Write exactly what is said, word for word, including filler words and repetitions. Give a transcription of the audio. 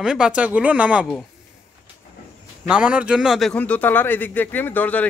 আমি বাচ্চাগুলো নামাবো। নামানোর জন্য দেখুন দোতলার এদিক দিয়ে একটি আমি দরজা।